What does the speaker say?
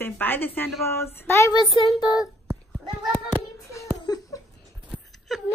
Say bye, the Sandovals. Bye, the Sandovals. I love you too.